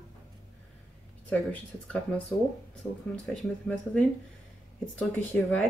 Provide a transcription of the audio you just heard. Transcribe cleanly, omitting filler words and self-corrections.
Ich zeige euch das jetzt gerade mal so. So kann man es vielleicht ein bisschen besser sehen. Jetzt drücke ich hier weiter.